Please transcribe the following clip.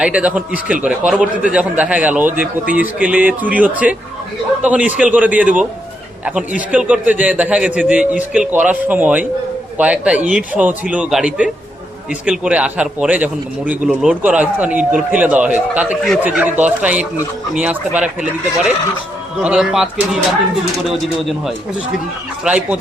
গাড়িটা যখন স্কেল করে, পরবর্তীতে যখন দেখা গেল যে প্রতি স্কেলে চুরি হচ্ছে, তখন স্কেল করে দিয়ে দেবো। এখন স্কেল করতে যেয়ে দেখা গেছে যে স্কেল করার সময় কয়েকটা ইট সহ ছিল গাড়িতে। স্কেল করে আসার পরে যখন মুরগিগুলো লোড করা হয়েছে তখন ইটগুলো ফেলে দেওয়া হয়েছে। তাতে কি হচ্ছে, যদি 10টা ইট নিয়ে আসতে পারে, ফেলে দিতে পারে, অন্তত 5 কেজি বা 3 কেজি করে যদি ওজন হয়, 25 কেজি, প্রায়।